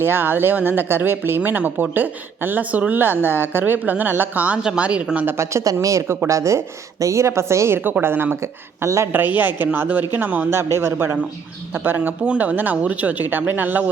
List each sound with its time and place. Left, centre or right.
0.0 s speech: right
5.2 s speech: right
7.8 s speech: right
9.1 s speech: right
10.5 s speech: right
11.9 s speech: centre